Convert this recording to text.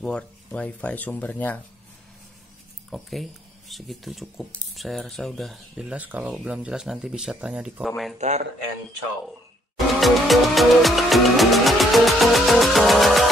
Password WiFi sumbernya. Oke, segitu cukup. Saya rasa udah jelas. Kalau belum jelas nanti bisa tanya di komentar. And ciao.